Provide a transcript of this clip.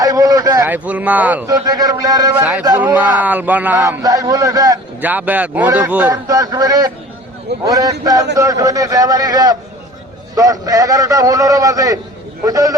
সাইফুল মাল, সাইফুল মাল বনাম জাবেদ মধুপুর। 10 মিনিট, 10 মিনিট, এবার হিসাব 10 11টা 15 বাজে।